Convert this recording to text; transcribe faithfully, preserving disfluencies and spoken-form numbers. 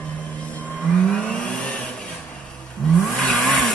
(no speech)